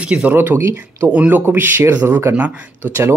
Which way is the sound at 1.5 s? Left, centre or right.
Right.